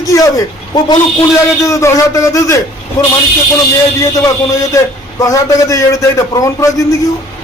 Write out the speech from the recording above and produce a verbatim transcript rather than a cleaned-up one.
কি হবে? ও বলুক কোন জায়গাতে দশ হাজার টাকা দিয়েছে কোনো মানুষকে, কোনো মেয়ে বিয়েতে বা কোনো ইয়েতে দশ হাজার টাকা দিয়ে এটা এটা প্রমাণ করার দিন কি?